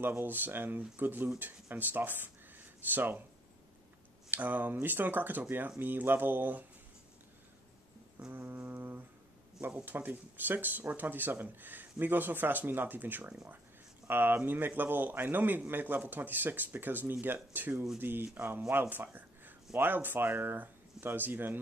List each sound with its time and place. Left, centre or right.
0.1 s speech: right
4.3 s speech: right
8.3 s brass instrument: right
9.8 s speech: right